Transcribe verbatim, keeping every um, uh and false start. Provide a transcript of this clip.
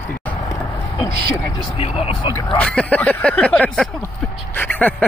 Oh shit, I just kneeled on a fucking rock. Like a son of a bitch.